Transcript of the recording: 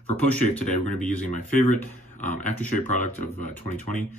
For post-shave today, we're going to be using my favorite aftershave product of 2020.